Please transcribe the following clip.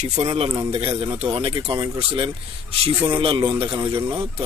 শিফনওয়ালা loan দেখার জন্য। তো অনেকে কমেন্ট করছিলেন শিফনওয়ালা লোন দেখানোর জন্য। তো